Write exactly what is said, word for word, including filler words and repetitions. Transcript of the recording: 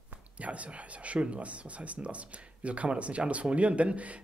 Ja, ist ja, ist ja schön. Was, was heißt denn das? Wieso kann man das nicht anders formulieren? Denn